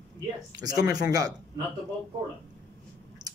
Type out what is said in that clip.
Yes. It's coming from God. Not about Korah.